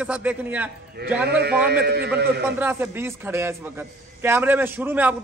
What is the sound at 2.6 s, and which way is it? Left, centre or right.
A man's voice, centre.